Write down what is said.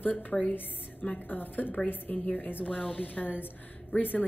Foot brace, my foot brace in here as well, because recently